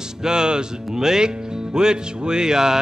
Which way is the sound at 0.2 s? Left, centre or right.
Centre.